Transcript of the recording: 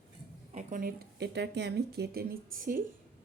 এখন এটাকে আমি কেটে নিচ্ছি।